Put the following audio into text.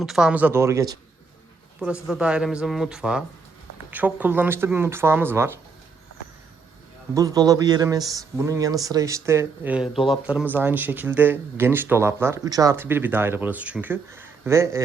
Mutfağımıza doğru geç. Burası da dairemizin mutfağı. Çok kullanışlı bir mutfağımız var. Buzdolabı yerimiz, bunun yanı sıra işte dolaplarımız aynı şekilde geniş dolaplar. 3+1 bir daire burası çünkü. Ve